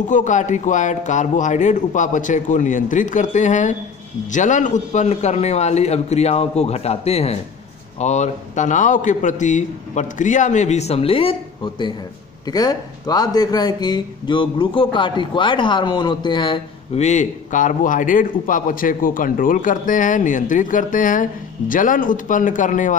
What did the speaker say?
Glucocorticoid carbohydrate उपापचय को नियंत्रित करते हैं, जलन उत्पन्न करने वाली अभिक्रियाओं को घटाते हैं और तनाव के प्रति प्रतिक्रिया में भी सम्मिलित होते हैं। ठीक है, तो आप देख रहे हैं कि जो ग्लूकोकार्टिकॉइड हार्मोन होते हैं वे कार्बोहाइड्रेट उपापचय को कंट्रोल करते हैं, नियंत्रित करते हैं, जलन उत्पन्न करने।